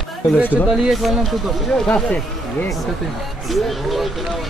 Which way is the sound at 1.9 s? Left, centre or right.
Left.